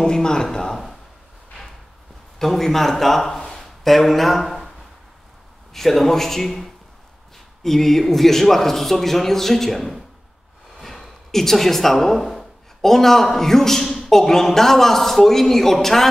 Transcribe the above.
Mówi Marta. To mówi Marta, pełna świadomości i uwierzyła Chrystusowi, że On jest życiem. I co się stało? Ona już oglądała swoimi oczami.